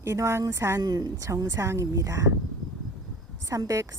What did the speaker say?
인왕산 정상입니다.